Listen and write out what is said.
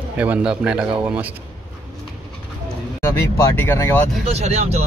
ये बंदा अपने लगा हुआ मस्त। अभी पार्टी करने के बाद।